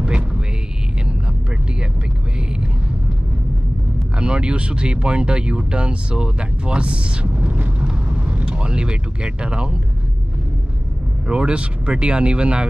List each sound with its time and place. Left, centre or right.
4.2 s speech: centre
11.2 s speech: right